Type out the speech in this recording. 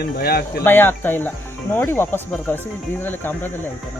ಭಯ ಆಗ್ತಿಲ್ಲ. ಭಯ ಆಗ್ತಾ ಇಲ್ಲ. ನೋಡಿ ವಾಪಸ್ ಬರ್ತಾರೆ. ಇದರಲ್ಲಿ ಕ್ಯಾಮ್ರಾದಲ್ಲೇ ಐತೆ.